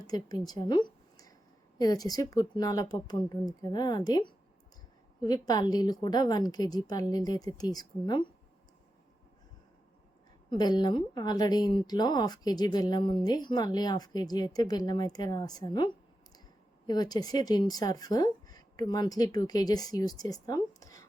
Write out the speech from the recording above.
తెప్పించాను. ఇది వచ్చేసి పుట్నాల పప్పు ఉంటుంది కదా అది. ఇవి పల్లీలు కూడా 1 కేజీ పల్లీలు అయితే తీసుకున్నాం. బెల్లం ఆల్రెడీ ఇంట్లో హాఫ్ కేజీ బెల్లం ఉంది, మళ్ళీ హాఫ్ కేజీ అయితే బెల్లం అయితే రాసాను. ఇవి వచ్చేసి Rin Surf monthly 2 kgs use చేస్తాం.